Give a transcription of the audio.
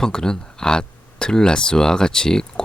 펑크는 아틀라스와 같이.